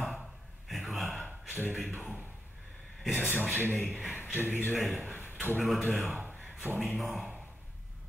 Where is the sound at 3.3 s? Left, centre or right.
Right.